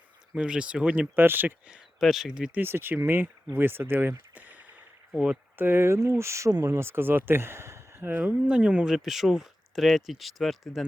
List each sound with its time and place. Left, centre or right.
0.3 s speech: centre
1.1 s speech: right
1.7 s speech: centre
2.6 s speech: right
4.4 s a sound: centre
5.1 s speech: centre
5.5 s speech: right
8.2 s speech: centre